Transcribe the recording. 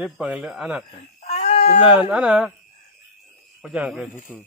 Dia panggil anak. Dia bilang, "Anak, ko jangan ke situ.